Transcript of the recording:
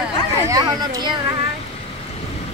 Allá solo piedras hay.